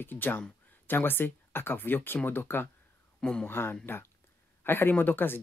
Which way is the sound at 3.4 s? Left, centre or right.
Left.